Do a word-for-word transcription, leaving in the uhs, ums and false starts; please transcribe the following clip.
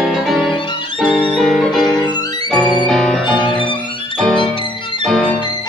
(no speech)